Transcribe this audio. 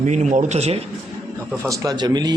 જમીન મોડું થશે, આપણે ફર્સ્ટ ક્લાસ જમી લઈએ.